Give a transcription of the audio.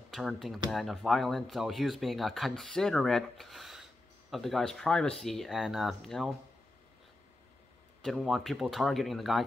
turn things kind of violent. So he was being considerate of the guy's privacy and, you know, didn't want people targeting the guy.